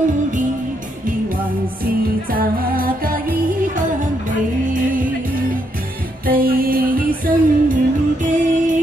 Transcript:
意，还是咋个伊不理？俾心机。